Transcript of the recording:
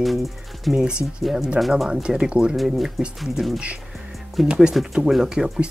Nei mesi che andranno avanti a ricorrere ai miei acquisti videoludici. Quindi questo è tutto quello che ho acquistato.